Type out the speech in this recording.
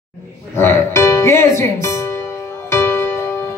All right. Yes, James.